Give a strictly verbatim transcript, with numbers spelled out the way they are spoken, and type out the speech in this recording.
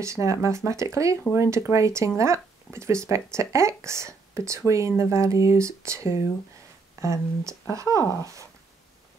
Written out mathematically, we're integrating that with respect to x between the values two and a half.